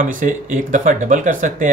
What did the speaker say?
हम इसे एक दफ़ा डबल कर सकते हैं।